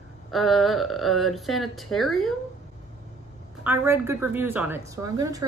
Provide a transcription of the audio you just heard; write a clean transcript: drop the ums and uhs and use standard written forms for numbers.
Sanitarium? I read good reviews on it, so I'm gonna try.